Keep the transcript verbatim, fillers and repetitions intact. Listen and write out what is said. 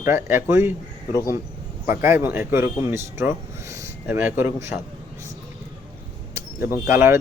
একই রকম পাকা এবং একই রকম মিশ্র এবং একই রকম স্বাদ এবং কালার।